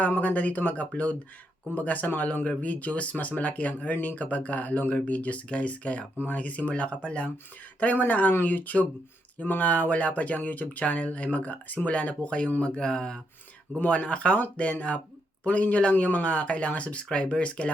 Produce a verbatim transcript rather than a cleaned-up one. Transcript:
Maganda dito mag-upload. Kumbaga sa mga longer videos, mas malaki ang earning kapag uh, longer videos, guys. Kaya kung magsisimula ka pa lang, try mo na ang YouTube. Yung mga wala pa dyang YouTube channel ay magsimula na po kayong mag uh, gumawa ng account. Then uh, punuin nyo lang yung mga kailangan subscribers. Kailangan